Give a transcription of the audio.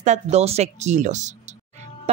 Hasta 12 kilos.